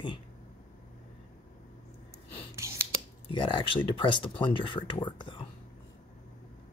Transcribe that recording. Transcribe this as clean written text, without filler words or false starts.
You got to actually depress the plunger for it to work, though.